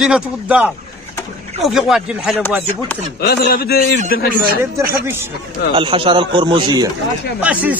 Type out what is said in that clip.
Dina tweddar. Ufiɣ waǧi lḥala waǧi butn. Ɣa bda ibedden. Ibedden xafi. الحشرة القرمزية.